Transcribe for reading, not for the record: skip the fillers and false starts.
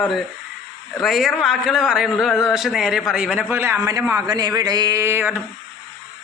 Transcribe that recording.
Rare വാക്കുകൾ പറയുന്നുള്ളൂ. അത് പക്ഷെ നേരെ പറയും. ഇവനെ പോലെ അമ്മന്റെ മകൻ എവിടെ?